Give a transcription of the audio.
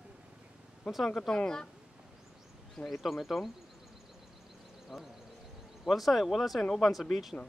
Unsa ang katong nga itom-itom? Oh. Wala sa uban sa beach, no?